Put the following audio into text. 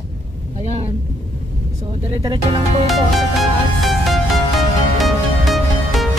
Ayan. So dire-diretso lang po ito sa taas.